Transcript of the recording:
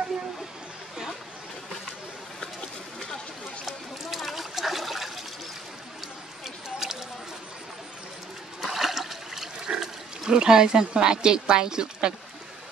រួចហើយសិនខ្លាចចេកបាយលក់ទឹក។